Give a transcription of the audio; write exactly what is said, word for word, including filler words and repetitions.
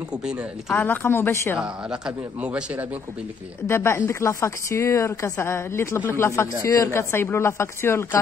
وبين ال client. علاقة مباشرة. آه، علاقة بين- مباشرة بينك وبين ال client. دابا عندك la facture كت... اللي طلب لك la facture كتصايب له la facture.